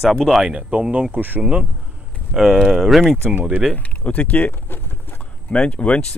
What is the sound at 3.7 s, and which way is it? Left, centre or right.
Speech, left.